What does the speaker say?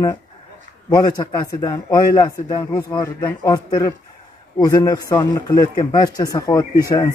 Bola chaqasidan, oilasidan, ro'zg'oridan orttirib o'zini ehsonini qilayotgan barcha saxovatpesha.